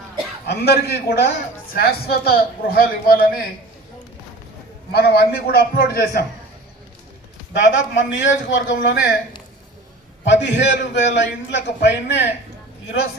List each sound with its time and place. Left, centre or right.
0.4 s a man's voice: left
4.9 s a man's voice: left
7.6 s a man's voice: left
10.2 s a man's voice: left